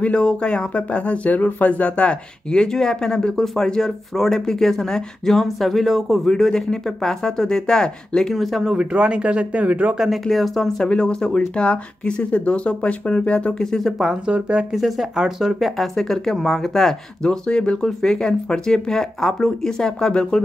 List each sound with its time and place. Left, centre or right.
0.0 s speech: left
8.4 s speech: centre
8.7 s speech: right
9.9 s speech: centre
10.9 s speech: centre
13.7 s speech: centre
14.2 s speech: centre
14.7 s speech: centre